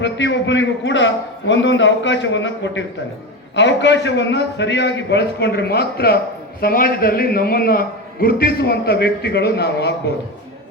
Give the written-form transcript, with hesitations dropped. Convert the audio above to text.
ಪ್ರತಿಯೊಬ್ಬನಿಗೂ ಕೂಡ ಒಂದೊಂದು ಅವಕಾಶವನ್ನ ಕೊಟ್ಟಿರ್ತಾನೆ. ಅವಕಾಶವನ್ನ ಸರಿಯಾಗಿ ಬಳಸ್ಕೊಂಡ್ರೆ ಮಾತ್ರ ಸಮಾಜದಲ್ಲಿ ನಮ್ಮನ್ನ ಗುರುತಿಸುವಂತ ವ್ಯಕ್ತಿಗಳು ನಾವು ಆಗ್ಬೋದು.